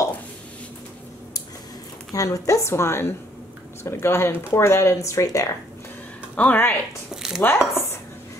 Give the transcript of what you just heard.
And with this one, I'm just going to go ahead and pour that in straight there. All right, let's